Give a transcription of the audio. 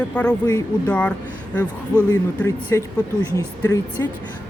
Паровий удар в хвилину 30, потужність 30.